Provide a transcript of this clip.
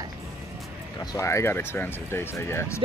That's why I got expensive taste, I guess.